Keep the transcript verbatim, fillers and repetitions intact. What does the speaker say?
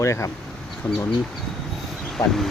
เลยครับ ถนน ปั่น